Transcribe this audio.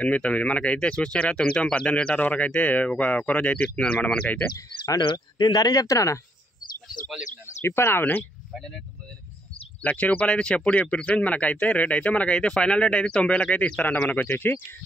8-9 మనకైతే చూసినారా, 9-9 18 లీటర్ వరకు అయితే ఒక రోజు అయితే ఇస్తుంది అనమాట మనకైతే. అండ్ దీని ధర ఏం చెప్తున్నానా? ఇప్పనా ఆవుని? 1,00,000 రూపాయలు అయితే చెప్పుడు చెప్పారు ఫ్రెండ్స్. మనకైతే రేట్ అయితే మనకైతే ఫైనల్ రేట్ అయితే 90,000 అయితే ఇస్తారంట మనకు వచ్చేసి.